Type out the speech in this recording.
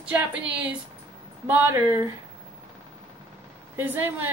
Japanese modder. His name